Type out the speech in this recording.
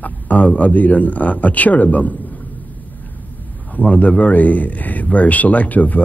of Eden, a cherubim, one of the very, very selective.